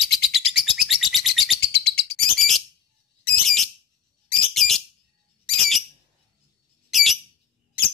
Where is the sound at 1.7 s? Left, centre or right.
Left.